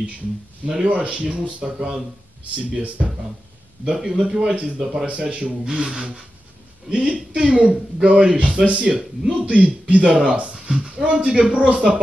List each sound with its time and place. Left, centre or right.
0.8 s speech: right
1.8 s a man's voice: centre
2.7 s speech: right
3.8 s a man's voice: centre
5.1 s speech: right
5.5 s a man's voice: centre
9.5 s speech: right